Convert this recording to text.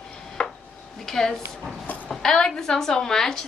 Because I like the song so much.